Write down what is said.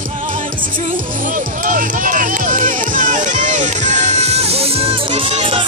Heart is true.